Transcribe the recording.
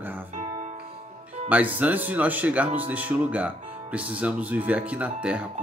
Mas antes de nós chegarmos neste lugar, precisamos viver aqui na terra.